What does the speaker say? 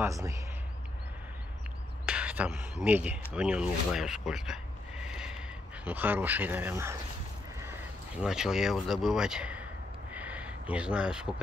Алмазный. Там меди в нем не знаю сколько. Ну, хороший, наверное. Начал я его добывать. Не знаю, сколько.